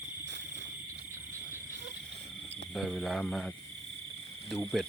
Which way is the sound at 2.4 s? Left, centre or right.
Right.